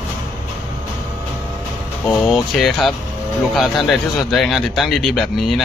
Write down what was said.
โอเคครับ ลูกค้าท่านใดที่สนใจงานติดตั้งดีๆแบบนี้นะ